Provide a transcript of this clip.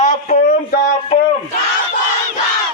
காப்போம் காப்போம்.